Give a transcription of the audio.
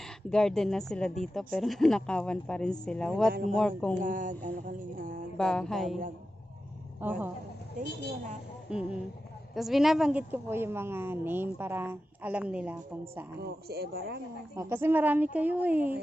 Garden na sila dito pero nanakawan pa rin sila. What more kung Ano kami, bahay. Oho. Thank you na. Tapos binabanggit ko po yung mga name para alam nila kung saan. Oh, si Eva Ramos. Oh, kasi marami kayo eh.